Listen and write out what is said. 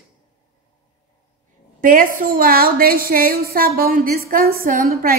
Pessoal, deixei o sabão descansando para